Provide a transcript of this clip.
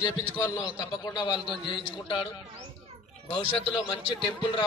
చేయించుకోవాలనో తప్పకుండా వాళ్ళతో చేయించుకుంటాడు. భవిష్యత్తులో మంచి టెంపుల్.